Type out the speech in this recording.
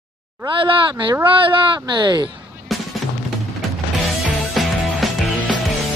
Right at me, right at me.